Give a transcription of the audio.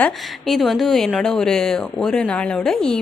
இது வந்து என்னோட ஒரு நாளோட.